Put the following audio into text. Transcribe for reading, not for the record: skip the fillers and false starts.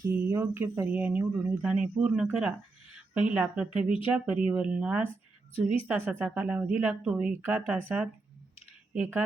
योग्य पर्याय निवडून विधाने पूर्ण करा. पहिला, पृथ्वीच्या परिवलनास 24 तासाचा कालावधी लागतो. एका तासात एका.